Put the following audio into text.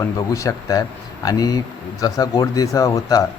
पण बघू शकताय. आणि जसा गोड दिसा होता.